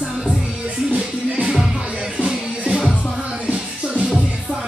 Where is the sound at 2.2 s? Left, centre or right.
Centre.